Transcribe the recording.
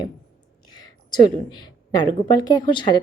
চলুন নাড়ুগোপালকে এখন সাজাতে।